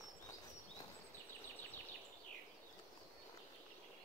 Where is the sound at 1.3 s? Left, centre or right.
Right.